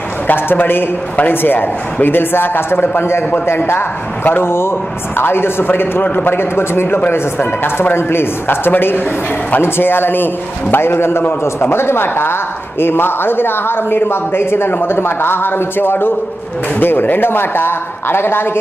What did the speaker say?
కష్టపడి పని చేయాలి. మీకు తెలుసా, కష్టపడి పని చేయకపోతే అంట కరువు ఆయుధస్సు పరిగెత్తుకున్నట్లు పరిగెత్తుకొచ్చి మీ ఇంట్లో ప్రవేశిస్తుంట. కష్టపడండి ప్లీజ్, కష్టపడి పని చేయాలని బైబిల్ గ్రంథంలో చూస్తాం. మొదటి మాట, ఈ మా అనుదిన ఆహారం నేడు మాకు దయచేయండి. మొదటి మాట, ఆహారం ఇచ్చేవాడు దేవుడు. రెండో మాట, అడగడానికి.